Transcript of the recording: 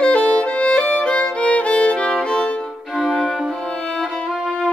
(no speech)